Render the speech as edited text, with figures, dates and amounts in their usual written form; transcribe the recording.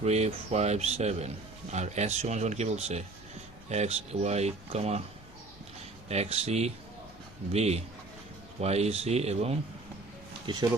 357। আর S সমান সমান কী বলছে? X Y comma X E B Y C এবং কিসের?